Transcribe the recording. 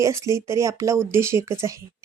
असली तरी आपला उद्देश एकच आहे.